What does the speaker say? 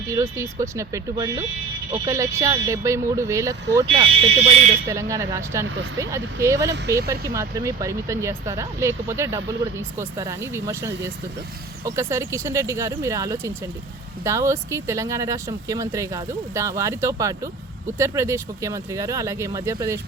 ఈరోజు తీసుకొచ్చిన పెట్టుబడులు 1,73,000 కోట్ల పెట్టుబడి ఈరోజు తెలంగాణ రాష్ట్రానికి వస్తే అది కేవలం పేపర్కి మాత్రమే పరిమితం చేస్తారా, లేకపోతే డబ్బులు కూడా తీసుకొస్తారా అని విమర్శలు చేస్తుండ్రు. ఒక్కసారి కిషన్ రెడ్డి గారు మీరు ఆలోచించండి. దావోస్కి తెలంగాణ రాష్ట్ర ముఖ్యమంత్రి కాదు, వారితో పాటు ఉత్తరప్రదేశ్ ముఖ్యమంత్రి గారు, అలాగే మధ్యప్రదేశ్.